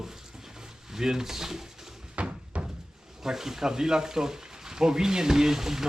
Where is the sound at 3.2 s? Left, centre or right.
Centre.